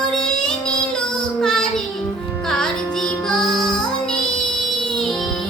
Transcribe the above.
নিল কারে কার জীবনে।